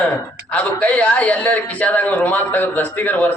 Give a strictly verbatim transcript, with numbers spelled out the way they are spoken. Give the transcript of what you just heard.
ಅದು ಕೈಯ ಎಲ್ಲರ ಕಿಶಾದಾಗ ರುಮಾಲ್ ತೆಗೆದು ದಸ್ತಿಗರ್.